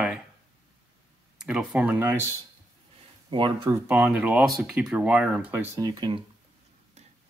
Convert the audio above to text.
It'll form a nice waterproof bond. It'll also keep your wire in place, and you can